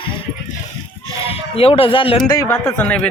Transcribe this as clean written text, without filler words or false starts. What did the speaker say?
एवढं झालं आणि दही भाताचं नैवेद्य.